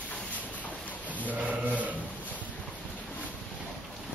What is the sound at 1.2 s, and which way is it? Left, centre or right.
Sheep, right.